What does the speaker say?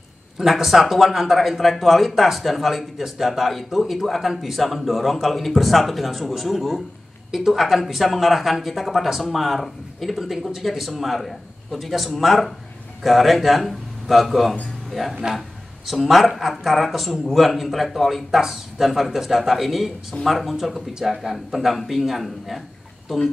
Nah, kesatuan antara intelektualitas dan validitas data itu akan bisa mendorong, kalau ini bersatu dengan sungguh-sungguh, itu akan bisa mengarahkan kita kepada Semar. Ini penting, kuncinya di Semar ya. Kuncinya Semar, Gareng dan Bagong ya. Nah, Semar karena kesungguhan intelektualitas dan validitas data ini, Semar muncul kebijakan, pendampingan ya.